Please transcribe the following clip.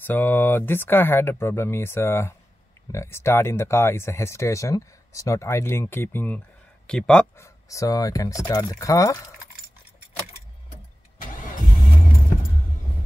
So this car had a problem is starting the car is a hesitation. It's not idling, keep up. So I can start the car.